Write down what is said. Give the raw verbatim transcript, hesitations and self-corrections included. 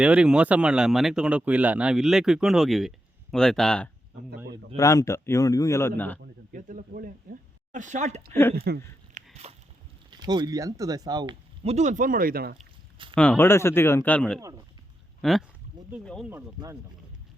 ದೇವ್ರಿಗೆ ಮೋಸ ಮಾಡಲ್ಲ, ಮನೆಗೆ ತೊಗೊಂಡೋಗ್ಕು ಇಲ್ಲ, ನಾವು ಇಲ್ಲೇ ಕುಯ್ಕೊಂಡು ಹೋಗಿವಿ, ಗೊತ್ತಾಯ್ತಾ? ಪ್ರಾಂಪ್ಟ್ ಇವನು ಇವ್ನು ಎಲ್ಲೋದ್ನ? ಶಾರ್ಟ್. ಓ, ಇಲ್ಲಿ ಎಂತದ ಸಾವು? ಮುದ್ದು ಒಂದು ಫೋನ್ ಮಾಡೋ ಐತಣ. ಹಾಂ, ಹೊರಡೋಷ್ಟೊತ್ತಿಗೆ ಒಂದು ಕಾಲ್ ಮಾಡಿ. ಹಾಂ. ಮುದ್ದು ಅವ್ನು ಮಾಡ್ಬೇಕು, ನಾನು.